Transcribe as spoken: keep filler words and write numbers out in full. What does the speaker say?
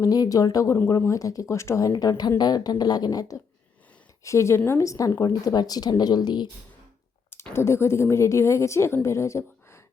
মানে জলটাও গরম গরম হয়ে থাকে, কষ্ট হয় না, ঠান্ডা ঠান্ডা লাগে না এত। সেই জন্য আমি স্নান করে নিতে পারছি ঠান্ডা জল দিয়ে। তো দেখো, এদিকে আমি রেডি হয়ে গেছি, এখন বের হয়ে যাবো।